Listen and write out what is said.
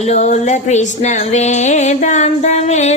లోల Krishna Vedanta.